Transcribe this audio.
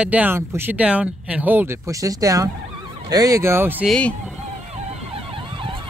Down, push it down and hold it. Push this down. There you go, see?